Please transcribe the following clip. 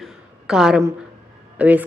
కారం వేసుకొని.